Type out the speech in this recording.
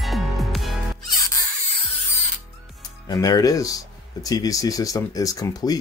And there it is. The TVC system is complete.